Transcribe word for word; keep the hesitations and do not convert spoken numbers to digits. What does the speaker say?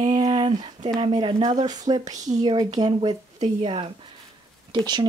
And then I made another flip here again with the uh, dictionary.